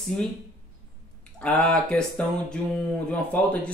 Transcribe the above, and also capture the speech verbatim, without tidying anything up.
Sim a questão de, um, de uma falta de